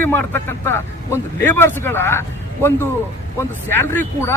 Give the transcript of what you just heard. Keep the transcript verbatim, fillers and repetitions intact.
ಮಾಡ್ತಕ್ಕಂಥ ಒಂದು ಲೇಬರ್ಸ್ಗಳ ಒಂದು ಒಂದು ಸ್ಯಾಲ್ರಿ ಕೂಡ.